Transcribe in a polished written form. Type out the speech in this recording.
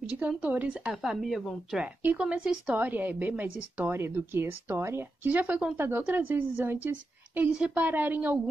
De cantores, a família Von Trapp. E como essa história é bem mais história do que história, que já foi contada outras vezes antes, eles repararam em algum